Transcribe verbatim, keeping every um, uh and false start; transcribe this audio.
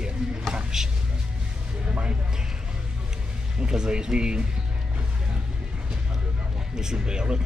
Kind of shit, right? Because they see this is the.